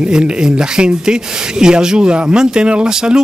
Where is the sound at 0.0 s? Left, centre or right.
Centre.